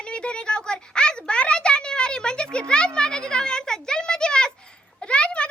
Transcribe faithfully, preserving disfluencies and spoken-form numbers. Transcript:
धनेगावकर. आज बारा जानेवारी म्हणजेच की राजमाता जिजाऊ यांचा जन्मदिवस. राजमाता.